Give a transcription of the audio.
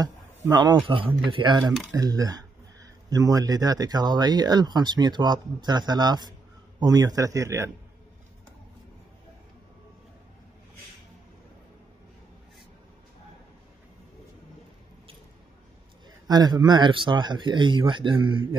معروفة هوندا في عالم المولدات الكهربائية، 1500 واط ب 3130 ريال. أنا ما أعرف صراحة في أي واحدة.